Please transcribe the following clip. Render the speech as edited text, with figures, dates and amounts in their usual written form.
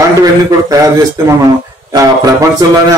ఇలాంటివన్నీ కూడా తయారు చేస్తే మనం ప్రపంచంలోనే.